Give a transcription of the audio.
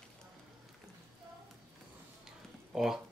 Ó.